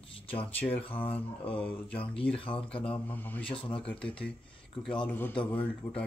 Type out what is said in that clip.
जानशेर खान, जहांगीर खान का नाम हम हमेशा सुना करते थे, क्योंकि all over the world वो।